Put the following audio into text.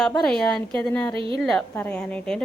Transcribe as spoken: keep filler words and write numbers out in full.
പറയാ, എനിക്കതിനറിയില്ല പറയാനായിട്ട്. എന്റെ.